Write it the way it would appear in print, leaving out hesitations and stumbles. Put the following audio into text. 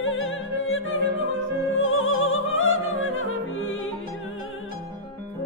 Des beaux jours dans la vie.